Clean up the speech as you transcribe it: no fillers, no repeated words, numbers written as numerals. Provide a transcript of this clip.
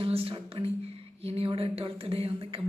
Channel start பண்ணி என்னையோட 12th டே வந்து.